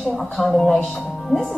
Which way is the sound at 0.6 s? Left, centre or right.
Left.